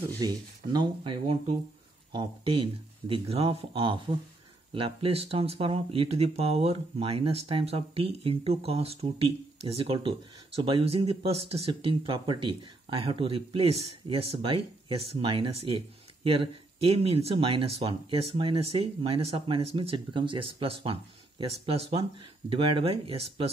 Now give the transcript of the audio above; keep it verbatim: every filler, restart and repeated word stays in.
Way. Now I want to obtain the graph of Laplace transform of e to the power minus times of t into cos two t is equal to. So by using the first shifting property, I have to replace s by s minus a. Here a means minus one, s minus a, minus of minus means it becomes s plus one. S plus one divided by s plus.